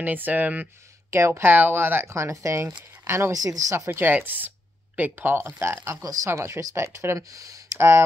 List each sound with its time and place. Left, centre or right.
0.0 s speech: right
1.1 s speech: right
1.4 s speech: right
3.3 s speech: right
3.7 s speech: right
4.1 s speech: right
7.2 s speech: right